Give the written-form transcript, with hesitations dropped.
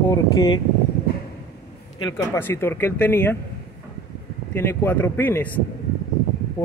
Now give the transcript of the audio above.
Porque el capacitor que él tenía tiene 4 pines.